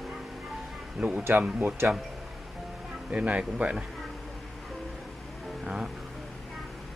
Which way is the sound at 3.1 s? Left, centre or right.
Centre.